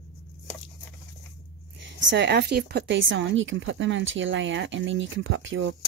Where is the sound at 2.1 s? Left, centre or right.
Right.